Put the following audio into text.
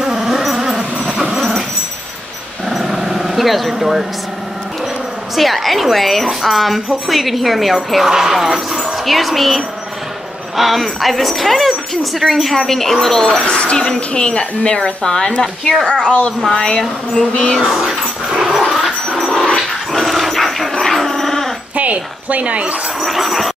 You guys are dorks. Anyway, hopefully you can hear me okay over the dogs. Excuse me. I was kind of considering having a little Stephen King marathon. Here are all of my movies. Hey, play nice.